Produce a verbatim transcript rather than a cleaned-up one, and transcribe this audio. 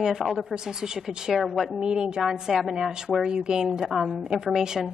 If Alderperson Susha could share what meeting John Sabinash, where you gained um, information.